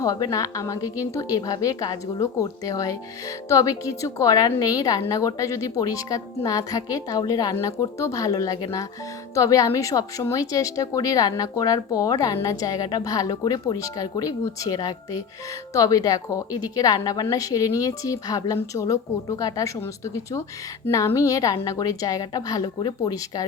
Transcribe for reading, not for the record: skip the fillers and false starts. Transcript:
হবে না, আমাকে কিন্তু এভাবে কাজগুলো করতে হয়। তবে কিছু করার নেই, রান্নাঘরটা যদি পরিষ্কার না থাকে তাহলে রান্না করতেও ভালো লাগে না। তবে আমি সবসময় চেষ্টা করি রান্না করার পর রান্নার জায়গাটা ভালো করে পরিষ্কার করে গুছিয়ে রাখতে। তবে দেখো এদিকে রান্নাবান্না সেরে নিয়েছি, ভাবলাম চলো কোটো কাটা সমস্ত কিছু নামিয়ে রান্নাঘরের জায়গাটা ভালো করে পরিষ্কার।